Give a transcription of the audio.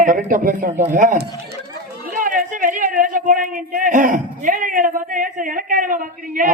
கரெக்டா பேசுறாங்க. உள்ள ஒரு வேஷம் வெளிய ஒரு வேஷம் போடாங்கன்ட்டு ஏழைகளை பார்த்தா ஏச இலக்காரமா பாக்குறீங்க.